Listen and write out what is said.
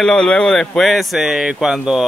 Luego después, cuando